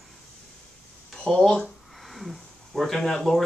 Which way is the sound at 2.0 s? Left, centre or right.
Centre.